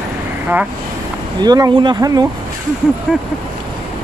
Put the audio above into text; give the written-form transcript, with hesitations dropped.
Ha? Yun ang unahan, no?